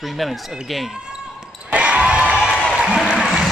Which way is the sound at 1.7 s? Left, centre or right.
Right.